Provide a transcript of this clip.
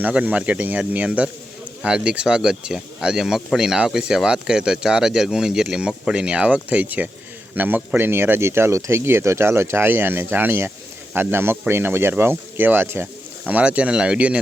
Junagadh marketing યાર્ડની અંદર હાર્દિક સ્વાગત છે. આજે મગફળીની આવક વિશે વાત કરીએ તો 4000 ગુણી જેટલી મગફળીની આવક થઈ છે અને મગફળીની હરાજી ચાલુ થઈ ગઈ છે. તો ચાલો જઈએ અને જાણીએ આજના મગફળીના બજાર ભાવ કેવા છે. અમારા ચેનલના વિડીયોની.